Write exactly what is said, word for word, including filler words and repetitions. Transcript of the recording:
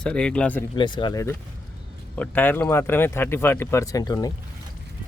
Sir. ఏ glass replace కాలేదు. టైర్లు మాత్రమే thirty forty percent ఉన్నాయి.